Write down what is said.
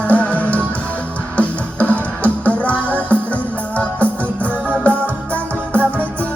รักหรือหลอกที่เธอบอกกันถ้าไม่จริง